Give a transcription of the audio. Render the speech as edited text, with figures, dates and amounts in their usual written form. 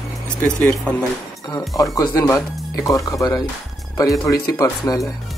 Specially Irfan भाई। और कुछ दिन बाद एक और खबर आई, पर ये थोड़ी सी पर्सनल है।